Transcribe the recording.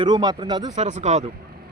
చెరువు మాత్రం కాదు, సరస్సు కాదు.